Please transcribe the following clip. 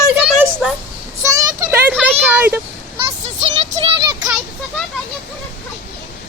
Arkadaşlar. Sen yatarak Ben de kaydım. Nasıl? Sen oturarak kay bu sefer, ben yatarak kayayım.